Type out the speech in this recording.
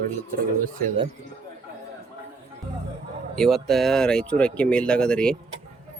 ವ್ಯವಸ್ಥೆ ಅದ. ಇವತ್ತ ರಾಯಚೂರು ಅಕ್ಕಿ ಮೇಲ್ದಾಗ ಅದ ರೀ.